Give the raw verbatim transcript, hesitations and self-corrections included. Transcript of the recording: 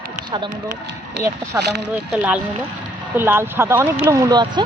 সাদা মূলো, এই একটা সাদা মূলো, একটা লাল মূলো। তো লাল সাদা অনেকগুলো মূলো আছে।